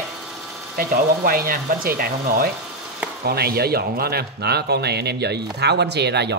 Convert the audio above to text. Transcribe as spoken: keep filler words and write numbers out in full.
Cái chổi quấn quay nha, bánh xe chạy không nổi. Con này dễ dọn lắm anh em. Đó, con này anh em dễ tháo bánh xe ra dọn.